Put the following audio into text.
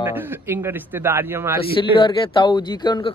इनका रिश्तेदारी हमारी। तो सिल्वर के ताऊ जी के उनके।